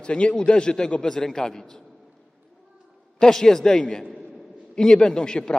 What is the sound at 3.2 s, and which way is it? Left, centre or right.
A man's voice, centre.